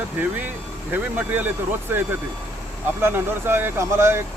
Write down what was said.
Heavy heavy material येतं, रोजचं येतं ते. आपला नंदोरचा एक आम्हाला एक.